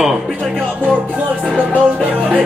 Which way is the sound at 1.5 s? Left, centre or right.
Right.